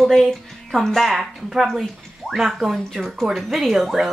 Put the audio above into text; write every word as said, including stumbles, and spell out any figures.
Days, come back. I'm probably not going to record a video though.